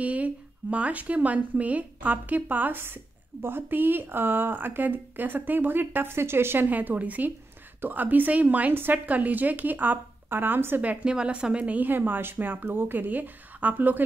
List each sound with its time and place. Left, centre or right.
0.0 s speech: right
6.7 s a woman's voice: right
10.8 s a woman's voice: right